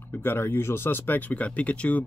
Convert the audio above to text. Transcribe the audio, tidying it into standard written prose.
We've got our usual suspects. We got Pikachu,